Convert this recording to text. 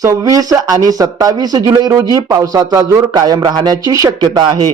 26 आणि 27 जुलै रोजी पावसाचा जोर कायम राहण्याची शक्यता आहे.